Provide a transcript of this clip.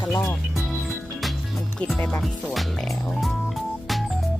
กระรอก มันกินไปบางส่วนแล้ว